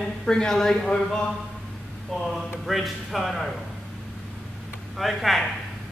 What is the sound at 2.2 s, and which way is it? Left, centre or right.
Speech, centre.